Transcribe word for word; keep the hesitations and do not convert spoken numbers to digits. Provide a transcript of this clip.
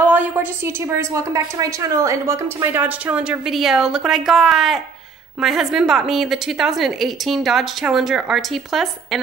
All you gorgeous YouTubers, welcome back to my channel and welcome to my Dodge Challenger video. Look what I got. My husband bought me the two thousand eighteen Dodge Challenger R T Plus, and